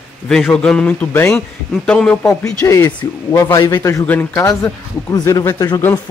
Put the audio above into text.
Vem jogando muito bem. Então o meu palpite é esse: o Avaí vai estar jogando em casa, o Cruzeiro vai estar jogando fora.